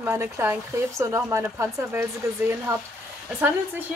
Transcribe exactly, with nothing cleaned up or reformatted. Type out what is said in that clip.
Meine kleinen Krebse und auch meine Panzerwelse gesehen habt. Es handelt sich hier